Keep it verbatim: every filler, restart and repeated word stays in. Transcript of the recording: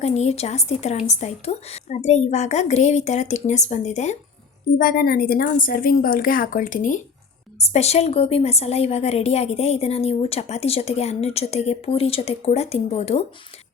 ನೀರು ಜಾಸ್ತಿ ಥರ ಅನಿಸ್ತಾ ಇತ್ತು, ಆದರೆ ಇವಾಗ ಗ್ರೇವಿ ಥರ ತಿಕ್ನೆಸ್ ಬಂದಿದೆ. ಇವಾಗ ನಾನು ಇದನ್ನು ಒಂದು ಸರ್ವಿಂಗ್ ಬೌಲ್ಗೆ ಹಾಕ್ಕೊಳ್ತೀನಿ. ಸ್ಪೆಷಲ್ ಗೋಬಿ ಮಸಾಲ ಇವಾಗ ರೆಡಿಯಾಗಿದೆ. ಇದನ್ನು ನೀವು ಚಪಾತಿ ಜೊತೆಗೆ, ಅನ್ನದ ಜೊತೆಗೆ, ಪೂರಿ ಜೊತೆಗೆ ಕೂಡ ತಿನ್ಬೋದು.